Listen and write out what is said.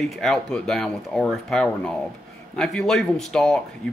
Peak output down with the RF power knob. Now if you leave them stock, you